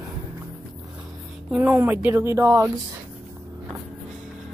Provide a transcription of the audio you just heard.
You know my diddly dogs.